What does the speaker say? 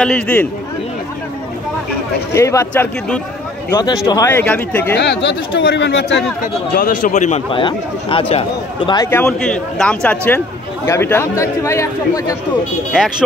40 দিন। এই বাচ্চার কি দুধ যথেষ্ট হয় এই গাভীর থেকে? হ্যাঁ, যথেষ্ট পরিমাণ বাচ্চা দুধ খেতে পারে। যথেষ্ট পরিমাণ পায়। হ্যাঁ? আচ্ছা, তো ভাই কেমন কি দাম চাচ্ছেন গাভীটা? দাম চাচ্ছি ভাই 175।